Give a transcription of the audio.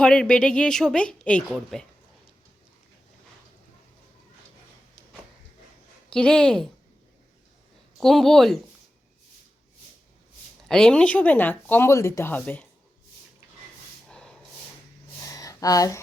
ঘরের বেডে গিয়ে শোবে, এই করবে। কিরে কম্বল, আর এমনি শোবে না, কম্বল দিতে হবে। আর।